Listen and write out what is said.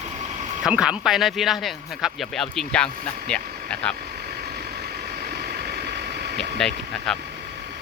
ขำๆไปนะพี่นะเนี่ยนะครับอย่าไปเอาจริงจังนะเนี่ยนะครับ เนี่ยได้นะครับ